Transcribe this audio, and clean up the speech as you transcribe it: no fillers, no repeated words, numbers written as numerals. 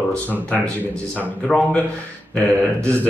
Sometimes you can see something wrong. This is